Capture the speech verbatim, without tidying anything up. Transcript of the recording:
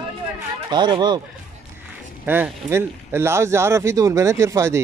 تعالى يا بابا. ها، مين اللي عاوز يعرف ايده من البنات يرفع ايديه.